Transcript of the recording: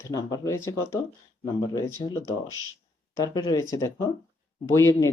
Number রয়েছে কত? Number রয়েছে হলো 10। তারপরে রয়েছে দেখো বইয়ের।